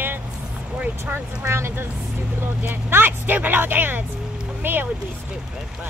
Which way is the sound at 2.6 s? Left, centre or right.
Right.